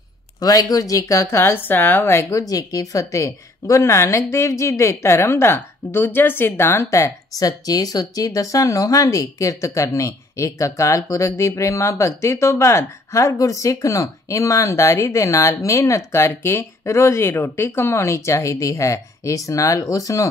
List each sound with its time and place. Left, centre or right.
0.4 s a woman's voice: left
2.3 s a woman's voice: left